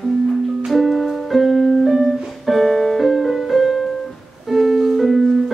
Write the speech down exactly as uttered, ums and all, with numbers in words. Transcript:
(no speech)